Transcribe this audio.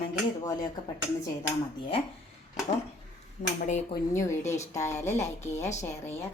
ഇതുപോലെയൊക്കെ പെട്ടെന്ന് ചെയ്താൽ മതിയേ. അപ്പം നമ്മുടെ ഈ കുഞ്ഞു വീഡിയോ ഇഷ്ടമായാൽ ലൈക്ക് ചെയ്യുക, ഷെയർ ചെയ്യുക.